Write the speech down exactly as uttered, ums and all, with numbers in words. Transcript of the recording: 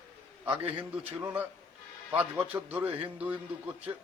আগে হিন্দু ছিল না, পাঁচ বছর ধরে হিন্দু হিন্দু করছে।